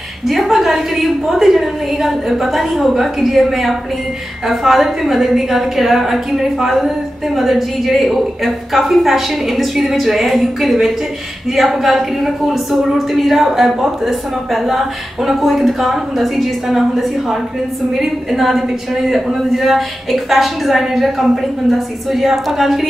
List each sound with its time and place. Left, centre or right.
0.3 s a woman's voice: centre